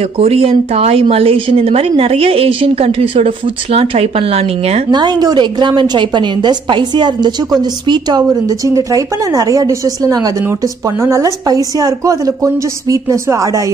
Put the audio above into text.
Korean, தாய், Malaysian இந்த மாதிரி நிறைய ஏஷியன் கண்ட்ரிஸோட ஃபுட்ஸ்லாம் ட்ரை பண்ணலாம் நீங்க. நான் இங்க ஒரு egg Raman try பண்ணியிருந்தேன். ஸ்பைசியா இருந்துச்சு, கொஞ்சம் ஸ்வீட்டாகவும் இருந்துச்சு. இங்க ட்ரை பண்ண நிறைய டிஷ்ஷஸ்ல நாங்க அதை நோட்டீஸ் பண்ணோம். நல்லா ஸ்பைசியா இருக்கும், அதுல கொஞ்சம் ஸ்வீட்னஸும் ஆட் ஆகி.